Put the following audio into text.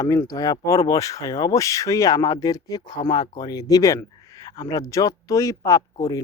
আলামিন দয়াপরবশ হয় অবশ্যই আমাদেরকে ক্ষমা করে দিবেন। আমরা যতই পাপ করি।